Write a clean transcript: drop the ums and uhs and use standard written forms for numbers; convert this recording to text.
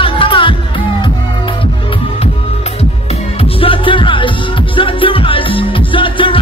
Come on. Start to rush, start to rush, start to rush.